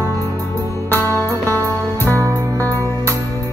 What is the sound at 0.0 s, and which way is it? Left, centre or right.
Music, left.